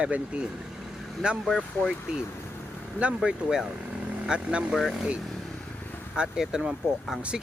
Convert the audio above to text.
17, number 14, number 12, at number 8. At ito naman po ang